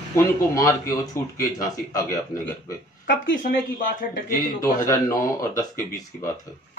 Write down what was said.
उनको मार के वो छूट के झांसी आ गया अपने घर पे। कब की समय की बात है? जी 2009 और 10 के बीच की बात है।